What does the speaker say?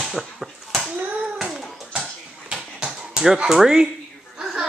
You're 3? Uh-huh.